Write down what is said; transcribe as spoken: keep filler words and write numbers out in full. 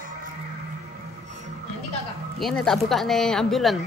Nanti kakak. Ini tak buka nih, ambilan.